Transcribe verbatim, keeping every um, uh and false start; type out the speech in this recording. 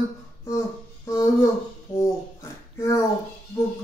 På. Jag.